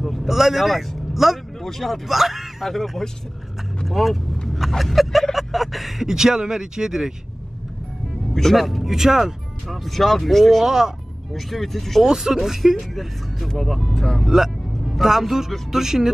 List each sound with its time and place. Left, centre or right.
0.0 s speech: centre
1.6 s speech: centre
8.5 s speech: centre
9.8 s speech: centre
10.6 s speech: centre
11.3 s speech: centre
12.0 s speech: centre
14.2 s speech: centre